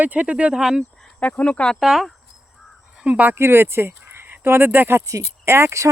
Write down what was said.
ওই সাইডটা দিয়েও ধান এখনও কাটা বাকি রয়েছে, তোমাদের দেখাচ্ছি।